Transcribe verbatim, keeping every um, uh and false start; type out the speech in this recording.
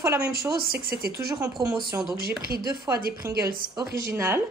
Fois la même chose, c'est que c'était toujours en promotion. Donc j'ai pris deux fois des Pringles originales.